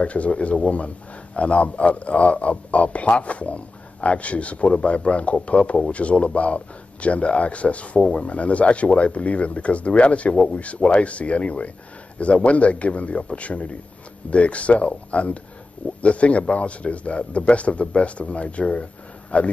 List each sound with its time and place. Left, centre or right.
0.0 s a man's voice: left